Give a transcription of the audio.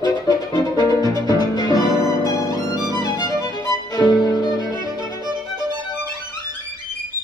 (no speech)